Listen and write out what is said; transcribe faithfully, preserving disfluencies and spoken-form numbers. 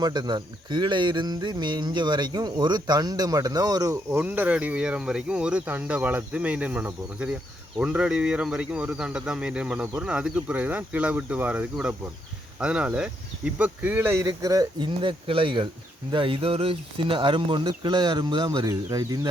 மட்டும்தான் கீழே இருந்து இஞ்ச வரைக்கும் ஒரு தண்டு மட்டும்தான். ஒரு ஒன்றரை அடி உயரம் வரைக்கும் ஒரு தண்டை வளர்த்து மெயின்டைன் பண்ண போகிறோம். சரியா? ஒன்றரை அடி உயரம் வரைக்கும் ஒரு தண்டை தான் மெயின்டைன் பண்ண போகிறோம். அதுக்கு பிறகு தான் கிளை விட்டு வாரதுக்கு விட போகிறோம். அதனால் இப்போ கீழே இருக்கிற இந்த கிளைகள், இந்த இது ஒரு சின்ன அரும்பு உண்டு, கிளை அரும்பு தான் வருது. ரைட். இந்த.